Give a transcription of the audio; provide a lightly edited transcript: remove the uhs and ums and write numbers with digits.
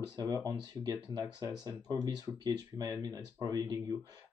server once you get an access, and probably through phpMyAdmin is providing you